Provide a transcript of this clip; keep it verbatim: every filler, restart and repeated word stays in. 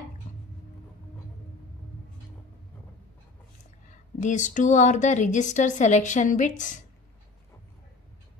These two are the register selection bits.